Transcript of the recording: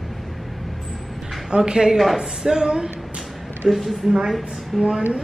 Okay, y'all, so this is night one.